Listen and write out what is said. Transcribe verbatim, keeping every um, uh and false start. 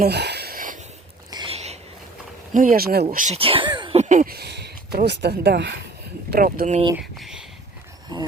Ну, я ж не лошадь. Просто, да, правду мені.